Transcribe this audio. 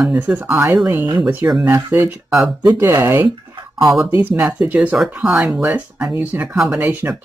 This is Ileane with your message of the day. All of these messages are timeless. I'm using a combination of